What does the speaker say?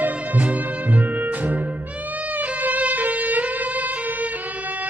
(no speech)